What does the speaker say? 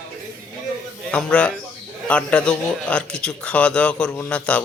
আমরা আড্ডা দেবো আর কিছু খাওয়া দাওয়া করবো না তা।